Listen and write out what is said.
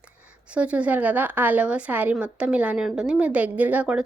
So చూసారు కదా, all over sari మొత్తం ఇలానే ఉంటుంది. మీరు దగ్గరగా కూడా.